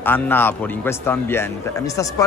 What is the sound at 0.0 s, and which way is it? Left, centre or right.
A man's voice, centre.